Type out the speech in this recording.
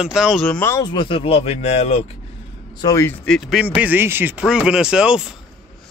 1,000 miles worth of love in there, look. So it's been busy. She's proven herself.